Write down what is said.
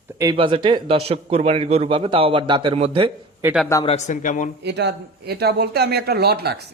এই বাজেটে দর্শক কুরবানির গরু পাবে, তাও আবার দাঁতের মধ্যে। এটার দাম রাখছেন কেমন? এটা বলতে আমি একটা লট রাখছি।